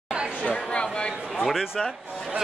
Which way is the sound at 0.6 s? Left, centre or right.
Left.